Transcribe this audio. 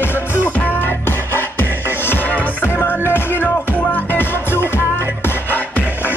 I'm too hot. Say my name, you know who I am. I'm too hot.